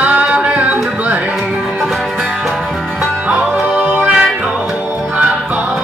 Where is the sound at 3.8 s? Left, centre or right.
Right.